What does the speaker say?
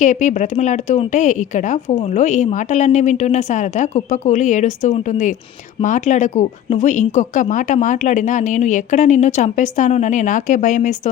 KP బ్రతిమలాడుతూ ఉంటే ఇక్కడ ఫోన్లో ఈ మాటలన్నీ వింటున్న శారద కుప్పకూలి ఏడుస్తూ ఉంటుంది. మాట్లాడకు, నువ్వు ఇంకొక మాట మాట్లాడినా నేను ఎక్కడ నిన్ను చంపేస్తానోనని నాకే భయమేస్తోంది.